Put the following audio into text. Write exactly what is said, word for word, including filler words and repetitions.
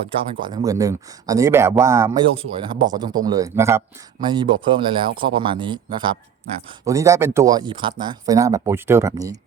เก้าพันกว่าถึงหมื่นหนึ่งอันนี้แบบว่าไม่โลกสวยนะครับ บอกกันตรงๆเลยนะครับ ไม่มีบวกเพิ่มอะไรแล้วก็ประมาณนี้นะครับอ่ะตัวนี้ได้เป็นตัว e พัทนะไฟหน้าแบบโปรเจคเตอร์แบบนี้